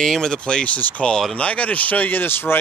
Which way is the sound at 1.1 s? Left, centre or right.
Centre.